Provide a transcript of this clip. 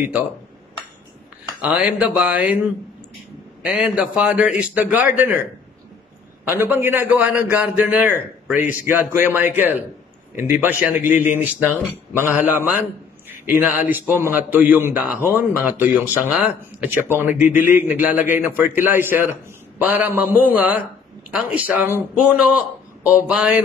Dito. I am the vine and the Father is the gardener. Ano bang ginagawa ng gardener? Praise God, Kuya Michael. Hindi ba siya naglilinis ng mga halaman? Inaalis po mga tuyong dahon, mga tuyong sanga, at siya po ang nagdidilig, naglalagay ng fertilizer para mamunga ang isang puno o vine.